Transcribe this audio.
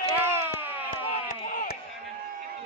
Sana itu.